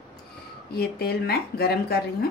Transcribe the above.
ये तेल मैं गरम कर रही हूँ।